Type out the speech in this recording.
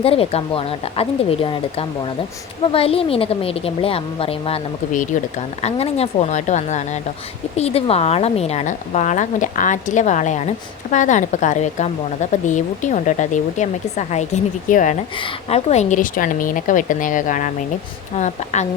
കറി വെക്കാൻ പോവാണ് കേട്ടോ. അതിന്റെ വീഡിയോ ആണ് എടുക്കാൻ പോണത്. അപ്പോൾ വലിയ മീനൊക്കെ മേടിക്കുമ്പോഴേ അമ്മ പറയും വാ നമുക്ക് വീഡിയോ എടുക്കാമെന്ന്. അങ്ങനെ ഞാൻ ഫോണുമായിട്ട് വന്നതാണ് കേട്ടോ. ഇപ്പോൾ ഇത് വാള മീനാണ്. വാള മറ്റേ ആറ്റിലെ വാളയാണ്. അപ്പോൾ അതാണ് ഇപ്പോൾ കറി വെക്കാൻ പോണത്. അപ്പോൾ ദേവൂട്ടിയും ഉണ്ട് കേട്ടോ. ദേവൂട്ടി അമ്മയ്ക്ക് സഹായിക്കാനിരിക്കുകയാണ്. ആൾക്ക് ഭയങ്കര ഇഷ്ടമാണ് മീനൊക്കെ വെട്ടുന്നതൊക്കെ കാണാൻ വേണ്ടി. അപ്പം.